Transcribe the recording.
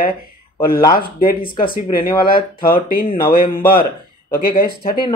है और last date इसका सिर्फ रहने वाला है 13 नवंबर। Okay guys, 13।